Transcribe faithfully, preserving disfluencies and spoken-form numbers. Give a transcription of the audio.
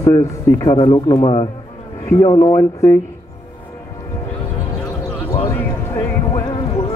Das ist die Katalognummer vierundneunzig.